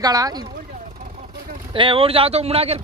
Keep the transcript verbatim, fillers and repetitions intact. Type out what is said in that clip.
काळा। ए ओढ जातो मुणा के।